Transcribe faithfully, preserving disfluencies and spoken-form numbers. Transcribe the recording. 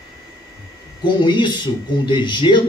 Com isso, com o degelo